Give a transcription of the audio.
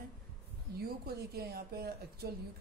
You को देखिए यहाँ पे एक्चुअल you.